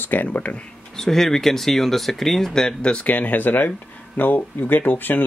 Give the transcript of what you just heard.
Scan button. So here we can see on the screen that the scan has arrived. Now you get option.